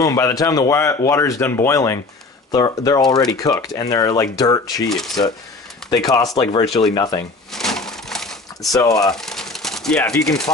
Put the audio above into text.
Boom, by the time the water's done boiling, they're already cooked, and they're like dirt cheap, so they cost like virtually nothing. So yeah, if you can